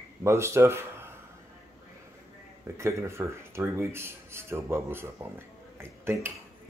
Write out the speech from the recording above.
Mother stuff, been cooking it for 3 weeks, still bubbles up on me. I think.